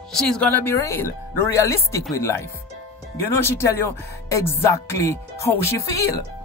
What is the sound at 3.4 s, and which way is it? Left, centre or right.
Speech, centre.